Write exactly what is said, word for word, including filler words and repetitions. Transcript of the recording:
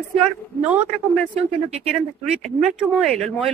No otra convención que es lo que quieren destruir, es nuestro modelo, el modelo.